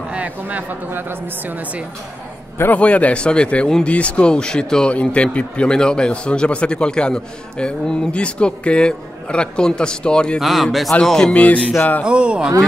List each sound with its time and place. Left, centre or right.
0.1 s a woman's voice: right
2.6 s speech: left
10.4 s a man's voice: centre
11.3 s music: left
12.0 s speech: centre